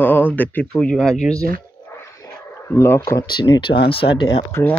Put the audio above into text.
All the people you are using, Lord, continue to answer their prayer.